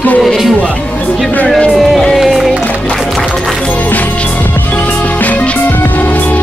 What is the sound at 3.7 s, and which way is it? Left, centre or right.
Music, left.